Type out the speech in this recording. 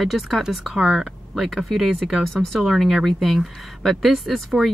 I just got this car like a few days ago, so I'm still learning everything. But this is for